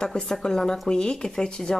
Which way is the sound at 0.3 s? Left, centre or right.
Centre.